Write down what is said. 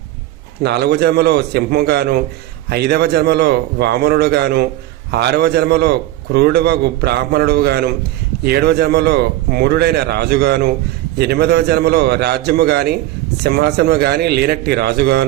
నాలుగవ జన్మలో సింహముగాను, ఐదవ జన్మలో వామనుడుగాను, ఆరవ జన్మలో క్రూరుడవగు బ్రాహ్మణుడుగాను, ఏడవ జన్మలో మూఢుడైన రాజుగాను, ఎనిమిదవ జన్మలో రాజ్యము గాని సింహాసనము గాని లేనట్టి రాజుగాను.